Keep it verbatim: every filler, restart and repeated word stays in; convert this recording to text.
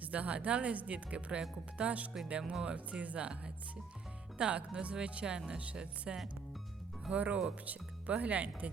Здогадались, дітки, про яку пташку йде мова в цій загадці? Так, ну звичайно, що це горобчик. Погляньте,